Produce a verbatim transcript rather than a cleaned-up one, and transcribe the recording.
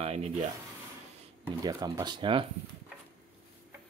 Nah, ini dia. Ini dia kampasnya.